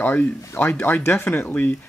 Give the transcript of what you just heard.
I definitely